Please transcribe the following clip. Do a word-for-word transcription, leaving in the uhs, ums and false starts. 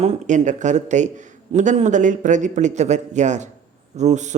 என்ற கருத்தை முதன் முதலில் பிரதிபலித்தவர் யார்? ரூசோ.